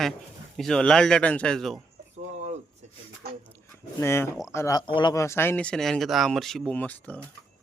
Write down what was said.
જો લાલ ડાટાની સાઈઝ જો. ને ઓલા પાસે સાઈની છે ને, એની કરતાં આ મરચી બહુ મસ્ત આવે.